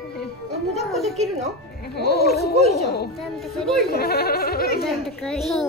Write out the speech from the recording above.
あ、もう抱っこできるの？おお、すごいじゃん。すごいじゃん。すごいじゃん。